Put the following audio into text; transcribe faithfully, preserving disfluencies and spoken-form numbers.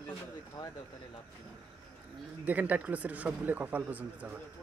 দেখেন টাইট ক্লোসের সবগুলো কপাল পর্যন্ত যাবে।